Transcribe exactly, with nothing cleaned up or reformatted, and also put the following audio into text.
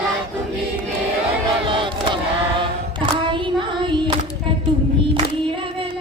ताई माई अक्का तुम्ही मेळाव्याला.